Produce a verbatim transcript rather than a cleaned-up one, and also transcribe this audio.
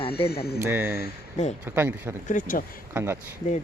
안 된답니다. 네. 네. 적당히 드셔야 됩니다. 그렇죠. 간같이. 네.